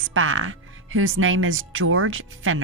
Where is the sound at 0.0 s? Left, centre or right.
Right.